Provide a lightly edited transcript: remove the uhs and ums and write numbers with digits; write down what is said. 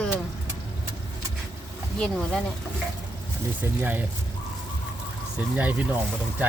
เย็นหมดแล้วเนี่ย อันนี้เส้นใหญ่ เส้นใหญ่พี่น้องบ่ต้องใจ